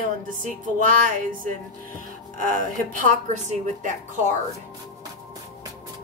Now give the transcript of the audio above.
And deceitful lies and hypocrisy with that card.